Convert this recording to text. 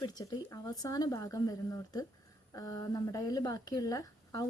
പിടിച്ചിട്ട് അവസാന ഭാഗം വരുന്നിടത്ത് നമ്മുടെ കയ്യിൽ ബാക്കിയുള്ള ആ